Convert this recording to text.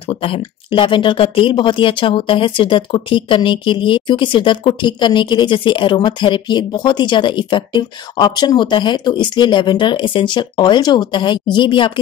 होता है। लैवेंडर का तेल बहुत ही अच्छा होता है सिरदर्द को ठीक करने के लिए, क्योंकि सिरदर्द को ठीक करने के लिए जैसे एरोमा थेरेपी एक बहुत ही ज्यादा इफेक्टिव ऑप्शन होता है, तो इसलिए lavender essential oil जो होता है ये भी आपके